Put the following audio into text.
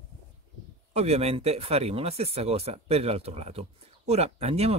Ovviamente faremo la stessa cosa per l'altro lato. Ora andiamo a